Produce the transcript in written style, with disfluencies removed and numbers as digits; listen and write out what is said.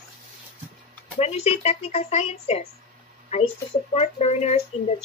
When you say technical sciences, is to support learners in the